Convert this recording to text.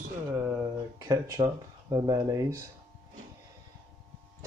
Ketchup and mayonnaise.